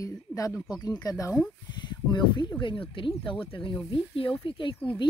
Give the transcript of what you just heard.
Dado um pouquinho cada um. O meu filho ganhou 30, a outra ganhou 20 e eu fiquei com 20.